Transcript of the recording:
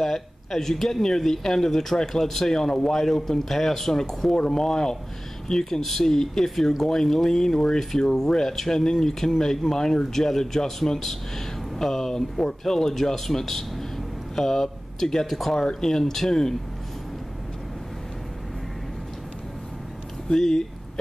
That as you get near the end of the track, let's say on a wide open pass on a quarter mile, you can see if you're going lean or if you're rich, and then you can make minor jet adjustments or pill adjustments to get the car in tune. The